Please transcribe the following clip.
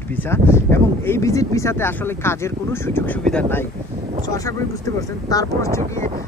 Visa, এবং এই visit ভিসাতে আসলে কাজের কোনো সুযোগ সুবিধা নাই। সো আশা করি বুঝতে পারছেন। তারপর হচ্ছে গিয়ে